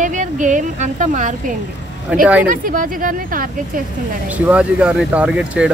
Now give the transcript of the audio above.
Behaviour game అంతా మారిపోయింది. అంటే ఆయన శివాజీ గారిని టార్గెట్ చేస్తున్నారు. శివాజీ గారిని టార్గెట్ చేయడం.